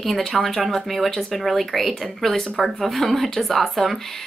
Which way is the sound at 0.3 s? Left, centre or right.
Centre.